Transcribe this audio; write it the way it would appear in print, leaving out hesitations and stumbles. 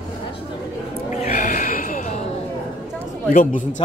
이건 무슨 차?